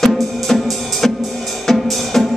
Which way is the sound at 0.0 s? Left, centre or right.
Centre.